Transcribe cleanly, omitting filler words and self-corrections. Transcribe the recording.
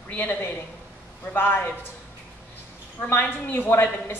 Reinnovating, revived, reminding me of what I've been missing.